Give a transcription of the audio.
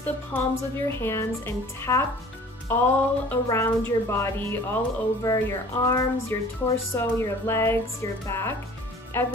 The palms of your hands and tap all around your body, all over your arms, your torso, your legs, your back.